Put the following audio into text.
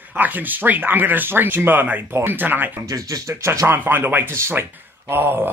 I can stream. I'm going to stream mermaid porn tonight just to try and find a way to sleep. Oh.